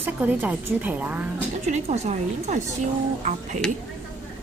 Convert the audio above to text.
色嗰啲就係豬皮啦。跟住呢個就係應該係燒鴨皮。